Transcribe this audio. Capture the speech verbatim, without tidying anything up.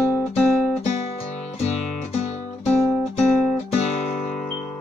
(no speech)